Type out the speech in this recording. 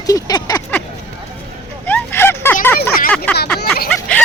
কেমন লাগছে বাবা, মানে।